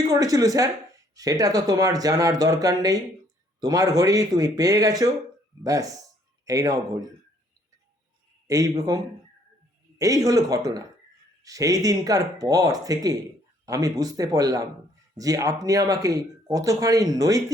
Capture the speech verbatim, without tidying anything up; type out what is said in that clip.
করেছিল স্যার? সেটা তো তোমার জানার দরকার নেই। তোমার ঘড়ি তুমি পেয়ে গেছো, ব্যাস, এই নাও ঘড়ি। এইরকম এই হলো ঘটনা। সেই দিনকার পর থেকে আমি বুঝতে পারলাম যে আপনি আমাকে কতখানি নৈতিক।